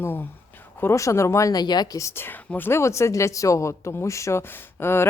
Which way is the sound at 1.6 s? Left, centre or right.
Left.